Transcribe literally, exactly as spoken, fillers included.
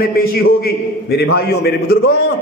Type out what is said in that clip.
पेशी होगी। मेरे भाइयों, मेरे बुजुर्गों।